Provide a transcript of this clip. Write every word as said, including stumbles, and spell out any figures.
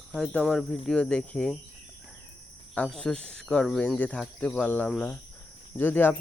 হয়তো আমার ভিডিও দেখে আফসোস করবেন যে থাকতে পারলাম না। যদি।